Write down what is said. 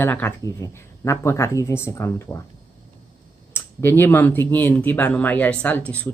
A 80. N ap pran 80 53. Dènyèman m te genyen, m te ba nou maryaj sa, li te soti.